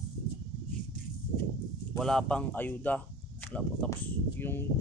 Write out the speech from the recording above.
Wala pang ayuda. Wala pa. Tapos yung